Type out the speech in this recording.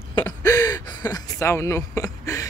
Sau nu.